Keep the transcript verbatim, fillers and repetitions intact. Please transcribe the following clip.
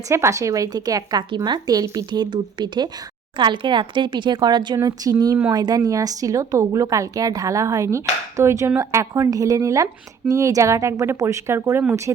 পাশের বাড়ি থেকে এক কাকিমা তেল পিঠে, দুধ পিঠে, কালকে রাত্রে পিঠে করার জন্য চিনি ময়দা নিয়ে আসছিল, তো ওগুলো কালকে আর ঢালা হয়নি, তো ওই জন্য এখন ঢেলে নিলাম। নিয়ে এই জায়গাটা একবারে পরিষ্কার করে মুছে।